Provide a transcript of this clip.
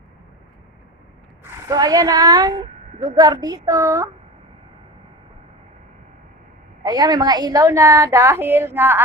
So, ayan ang lugar dito. Ayan, may mga ilaw na dahil nga.